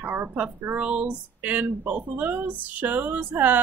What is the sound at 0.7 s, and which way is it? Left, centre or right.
Speech, right.